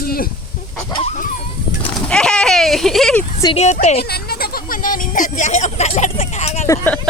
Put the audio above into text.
ಏಯ್, ಸಿಡಿಯುತ್ತೆ.